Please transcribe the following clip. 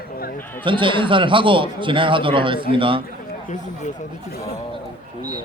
전체 인사를 하고 진행하도록 하겠습니다.